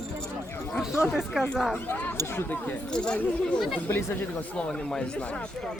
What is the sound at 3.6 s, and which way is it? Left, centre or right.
Speech, centre.